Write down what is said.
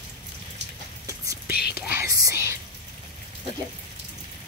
It's big as sand. Look at.